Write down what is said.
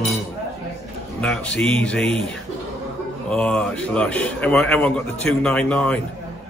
That's easy. Oh, it's lush. Everyone got the 299.